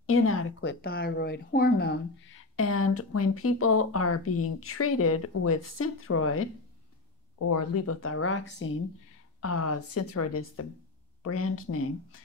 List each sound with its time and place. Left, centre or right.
0.0 s a woman's voice: left